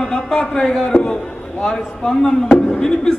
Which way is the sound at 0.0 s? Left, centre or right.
Centre.